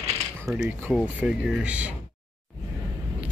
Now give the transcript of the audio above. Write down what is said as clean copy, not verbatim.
Pretty cool figures.